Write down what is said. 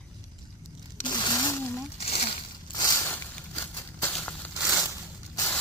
มีอีกไหมมีไหม